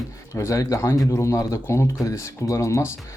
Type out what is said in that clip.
Özellikle hangi durumlarda konut kredisi kullanılmaz?